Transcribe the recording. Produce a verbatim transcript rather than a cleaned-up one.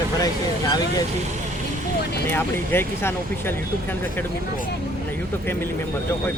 ભરાય છે ત્યાં આવી ગયા છીએ. અને આપણી જય કિસાન official YouTube channel છે ખેડૂત મિત્રો અને YouTube family member, જો કોઈ.